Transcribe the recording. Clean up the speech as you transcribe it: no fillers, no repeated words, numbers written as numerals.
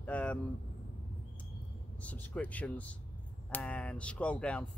subscriptions and scroll down.